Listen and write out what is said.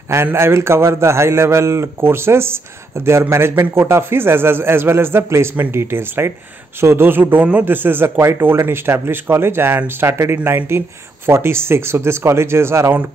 And I will cover the high level courses, their management quota fees, as well as the placement details, right? So those who don't know, this is a quite old and established college and started in 1946. So this college is around